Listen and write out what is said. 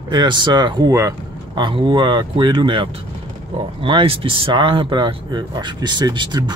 Essa rua, a rua Coelho Neto. Ó, mais piçarra para, acho que ser distribuída.